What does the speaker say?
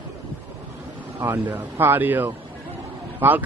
On the patio. Balcony.